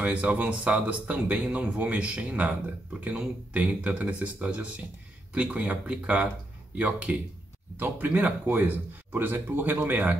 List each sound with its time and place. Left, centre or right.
0.0 s speech: centre
3.5 s speech: centre